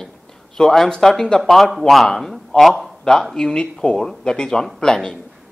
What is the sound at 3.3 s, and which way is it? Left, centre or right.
Speech, centre.